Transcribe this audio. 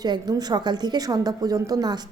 একদম সকাল থেকে সন্ধ্যা পর্যন্ত নাস্তা।